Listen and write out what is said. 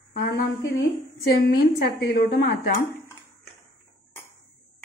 നമുക്കിനി ചെമ്മീൻ ചട്ടിയിലോട്ട് മാറ്റാം.